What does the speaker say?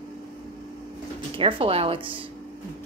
Be careful, Alex.